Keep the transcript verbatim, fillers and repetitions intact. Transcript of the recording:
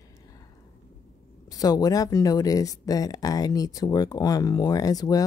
So what I've noticed that I need to work on more as well.